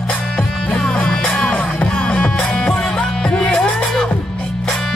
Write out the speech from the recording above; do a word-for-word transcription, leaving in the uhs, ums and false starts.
Put 'em up.